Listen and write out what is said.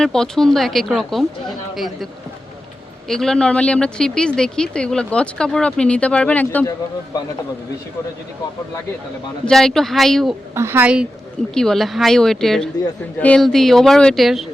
পছন্দ এক এক রকম। এই দেখুন, এগুলো নর্মালি আমরা থ্রি পিস দেখি, তো এগুলো গজ কাপড় আপনি নিতে পারবেন একদম। যেভাবে বানাতে পারবে, বেশি করে যদি কাপড় লাগে তাহলে বানাতে। যারা একটু হাই হাই কি বলে হাই ওয়েটের, হেলদি আছেন যারা, হেলদি ওভার ওয়েটের।